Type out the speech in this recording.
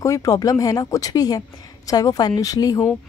कोई प्रॉब्लम है ना, कुछ भी है, चाहे वो फाइनेंशियली हो।